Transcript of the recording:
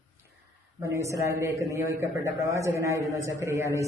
ബനൂ ഇസ്രായേലിലേക്ക് നിയോഗിക്കപ്പെട്ട പ്രവാചകനായിരുന്നു സക്കരിയ.